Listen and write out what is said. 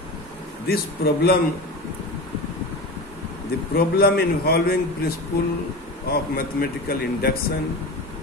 This problem, the problem involving principle of mathematical induction.